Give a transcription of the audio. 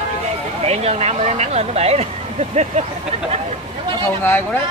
Điện cho Nam nó nắng lên nó bể. Nó thù nghề của đó.